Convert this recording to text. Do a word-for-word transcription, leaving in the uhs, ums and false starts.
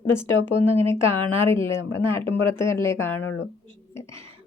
Bus സ്റ്റോപ്പൊന്നും അങ്ങനെ കാണാറില്ല. നമ്മുടെ നാട്ടിൻപുറത്തല്ലേ കാണുള്ളൂ.